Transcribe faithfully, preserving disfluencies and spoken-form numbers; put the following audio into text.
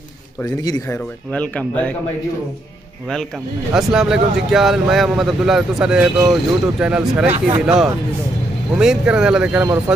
थोड़ी जिंदगी दिखाई रहो। Welcome back, welcome. अस्सलाम वालेकुम जी, क्या हाल है? मैं मोहम्मद अब्दुल्ला, तुसाडे तो YouTube channel Saraiki vlog. उम्मीद करने अल्लाह दे करम और।